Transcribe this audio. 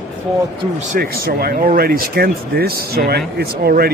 426. So I already scanned this, so it's already.